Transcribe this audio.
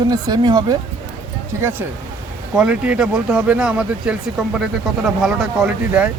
সেমই হবে, ঠিক আছে। কোয়ালিটি এটা বলতে হবে না, আমাদের চেলসি কোম্পানিতে কতটা ভালোটা কোয়ালিটি দেয়।